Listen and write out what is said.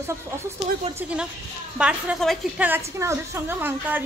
সব অসুস্থ হয়ে পড়ছে কিনা, বার্ডসরা সবাই ঠিকঠাক আছে কিনা, ওদের সঙ্গে মাঙ্কা।